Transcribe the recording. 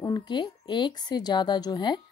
उनके एक से ज़्यादा जो है।